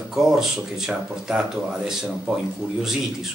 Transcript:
Percorso che ci ha portato ad essere un po' incuriositi.